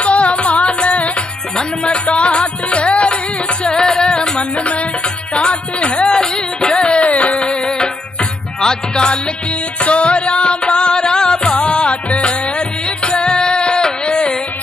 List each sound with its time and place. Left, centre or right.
0.0 s music: left
1.6 s music: left
3.7 s music: left
6.1 s music: left
6.8 s music: left
7.1 s music: left
7.3 s music: left
9.8 s music: left